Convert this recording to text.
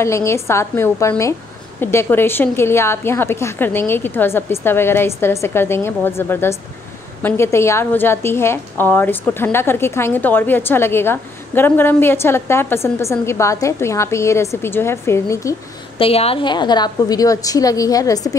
लेंगे। साथ में ऊपर में डेकोरेशन के लिए आप यहाँ पे क्या कर देंगे कि थोड़ा सा पिस्ता वगैरह इस तरह से कर देंगे। बहुत ज़बरदस्त बनके तैयार हो जाती है। और इसको ठंडा करके खाएंगे तो और भी अच्छा लगेगा, गरम गरम भी अच्छा लगता है, पसंद पसंद की बात है। तो यहाँ पे ये रेसिपी जो है फिरनी की तैयार है। अगर आपको वीडियो अच्छी लगी है, रेसिपी।